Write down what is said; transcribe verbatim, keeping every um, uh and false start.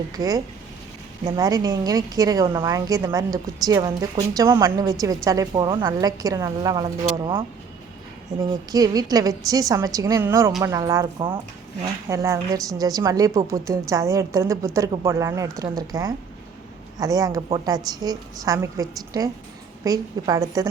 இருக்குது. இந்த மாதிரி நீங்களும் கீரை ஒன்று வாங்கி இந்த மாதிரி இந்த குச்சியை வந்து கொஞ்சமாக மண் வச்சு வச்சாலே போதும், நல்லா கீரை நல்லா வளர்ந்து வரும். நீங்கள் கீ வீட்டில் வச்சு சமைச்சிங்கன்னா இன்னும் ரொம்ப நல்லாயிருக்கும். எல்லாம் வந்து செஞ்சாச்சு. மல்லிகைப்பூ பூத்துருந்துச்சு, அதையும் எடுத்துகிட்டு வந்து புத்தருக்கு போடலான்னு எடுத்துகிட்டு வந்திருக்கேன். அதையும் அங்கே போட்டாச்சு. சாமிக்கு வச்சுட்டு போய் இப்போ அடுத்தது.